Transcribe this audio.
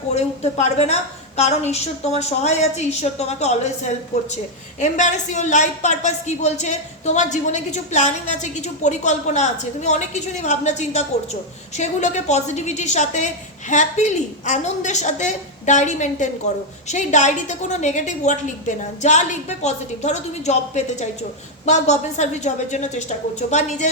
করে উঠতে পারবে না, কারণ ঈশ্বর তোমার সহায় আছে, ঈশ্বর তোমাকে অলওয়েজ হেল্প করছে। Embrace your life purpose কি বলছে? তোমার জীবনে কিছু প্ল্যানিং আছে, কিছু পরিকল্পনা আছে, তুমি অনেক কিছু নিয়ে ভাবনা চিন্তা করছো, সেগুলোকে পজিটিভিটির সাথে, হ্যাপিলি, আনন্দের সাথে ডায়েরি মেনটেন করো। সেই ডায়েরিতে কোনো নেগেটিভ ওয়ার্ড লিখবে না, যা লিখবে পজিটিভ। ধরো তুমি জব পেতে চাইছো বা গভর্নমেন্ট সার্ভিস জবের জন্য চেষ্টা করছো বা নিজের।